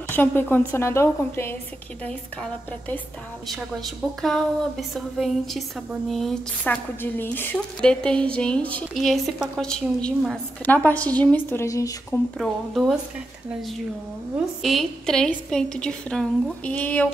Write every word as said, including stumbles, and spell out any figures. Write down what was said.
Shampoo e condicionador, eu comprei esse aqui da Scala pra testar. Enxaguante bucal, absorvente, sabonete, saco de lixo, detergente e esse pacotinho de máscara. Na parte de mistura, a gente comprou duas cartelas de ovos e três peitos de frango. E eu